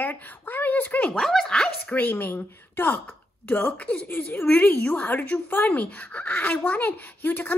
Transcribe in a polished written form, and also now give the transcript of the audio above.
Why were you screaming? Why was I screaming? Duck, Duck, is it really you? How did you find me? I wanted you to come.